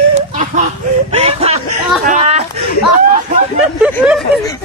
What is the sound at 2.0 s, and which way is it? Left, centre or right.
Speech, right.